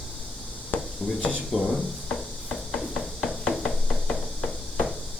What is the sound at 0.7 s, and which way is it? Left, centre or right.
Dishes, left.